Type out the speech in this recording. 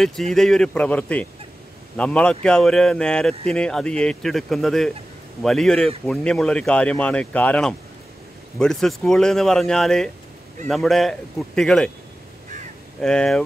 ചെയ്ത ഒരു പ്രവൃത്തി നമ്മളൊക്കെ ഒരു നേരത്തിന് അത് ഏറ്റെടുക്കുന്നത് വലിയൊരു പുണ്യമുള്ളൊരു കാര്യമാണ്. കാരണം ബഡ്സ് സ്കൂൾ എന്ന് പറഞ്ഞാൽ നമ്മുടെ കുട്ടികൾ.